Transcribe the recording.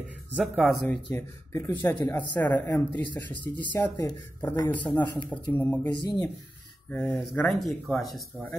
Заказывайте. Переключатель Acera M360 продается в нашем спортивном магазине с гарантией качества.